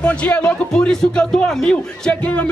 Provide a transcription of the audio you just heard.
Bom dia é louco, por isso que eu tô a mil. Cheguei.